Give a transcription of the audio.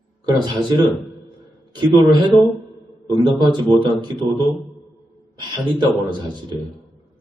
그러나 사실은 기도를 해도 응답하지 못한 기도도 많이 있다고 하는 사실이에요.